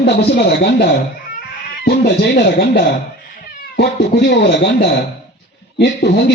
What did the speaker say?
ಮುಸಲರ ಗಂಡ, ಪುಂಡ ಜೈನರ ಗಂಡ, ಕೊಟ್ಟು ಕುದಿಯುವವರ ಗಂಡ, ಇಟ್ಟು ಹಂಗಿ.